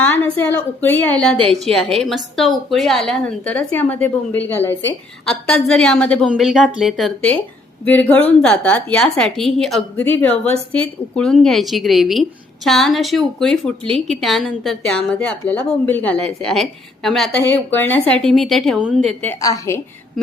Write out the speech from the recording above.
छान असं याला उकळी यायला द्यायची आहे. मस्त उकळी आल्यानंतरच यामध्ये बोंबील घालायचे. आत्ताच जर यामध्ये बोंबील घातले तर ते विरघळून जातात. यासाठी ही अगदी व्यवस्थित उकळून घ्यायची ग्रेव्ही. छान अशी उकळी फुटली की त्यानंतर त्यामध्ये आपल्याला बोंबील घालायचे आहेत. त्यामुळे आता हे उकळण्यासाठी मी ते ठेवून देते आहे.